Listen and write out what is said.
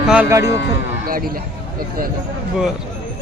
काल गाडी वखर. गाडीला वखराला. बर.